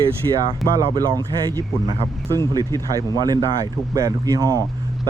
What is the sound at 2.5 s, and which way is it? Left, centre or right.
Speech, right.